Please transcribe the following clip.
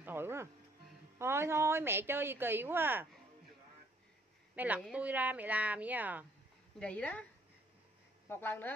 Tội quá. Thôi thôi mẹ chơi gì kỳ quá à. Mẹ lật tôi ra mẹ làm vậy à. Vậy đó. Một lần nữa.